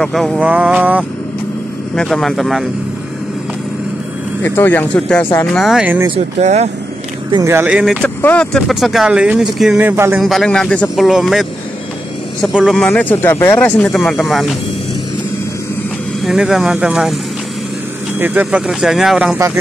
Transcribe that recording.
Allah. Ini teman-teman. Itu yang sudah sana, ini sudah. Tinggal ini cepat, cepat sekali. Ini segini paling-paling nanti 10 menit. 10 menit sudah beres ini teman-teman. Ini teman-teman. Itu pekerjanya orang Pakistan.